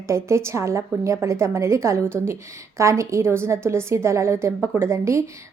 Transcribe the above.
అయితే చాలా పుణ్య ఫలితం అనేది కలుగుతుంది. కానీ ఈ రోజున తులసి దళాలు తెంపకూడదండి.